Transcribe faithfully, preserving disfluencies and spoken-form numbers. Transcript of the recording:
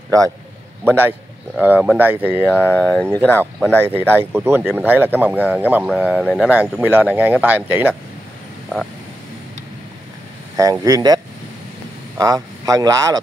Rồi bên đây à, bên đây thì à, như thế nào? Bên đây thì đây cô chú anh chị mình thấy là cái mầm cái mầm này nó đang chuẩn bị lên nè, ngang cái tay em chỉ nè. Đó. Hàng Green Dead. À, thân lá là.